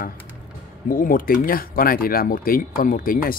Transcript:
Mũ một kính nhá. Con này thì là một kính, con một kính này.